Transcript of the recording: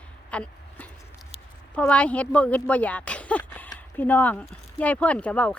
เพราะว่าเห็ดบ่อึดบ่อยาก พี่น้องยายพรก็เว้า